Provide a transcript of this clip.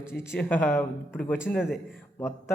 ఇచ్చి ఇప్పటికి వచ్చింది అది మొత్తం.